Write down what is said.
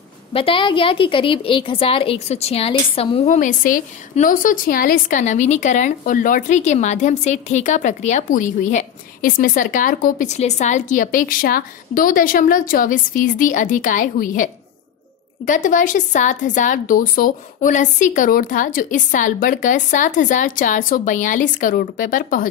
बताया गया कि करीब 1146 समूहों में से 946 का नवीनीकरण और लॉटरी के माध्यम से ठेका प्रक्रिया पूरी हुई है। इसमें सरकार को पिछले साल की अपेक्षा 2.24% अधिक आय हुई है। गत वर्ष 7,279 करोड़ था, जो इस साल बढ़कर 7,442 करोड़ रुपए पर पहुंच।